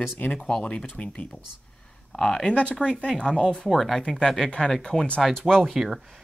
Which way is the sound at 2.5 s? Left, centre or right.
Left.